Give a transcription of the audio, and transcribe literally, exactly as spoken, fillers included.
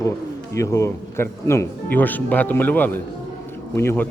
Його, кар- ну, його ж багато малювали. У нього.